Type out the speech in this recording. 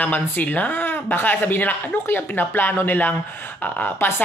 Naman sila. Baka sabihin nila, ano kaya pinaplano nilang.